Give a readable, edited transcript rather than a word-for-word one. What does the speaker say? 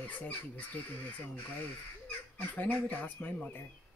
They said he was digging his own grave, and when I would ask my mother,